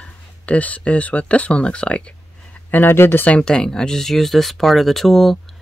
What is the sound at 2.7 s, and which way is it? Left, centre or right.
Speech, left.